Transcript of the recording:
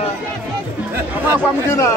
Amakwa m gị na.